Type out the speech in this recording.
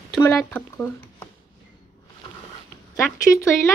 Tut mir leid, Papko. Sag Tschüss zu den Leuten.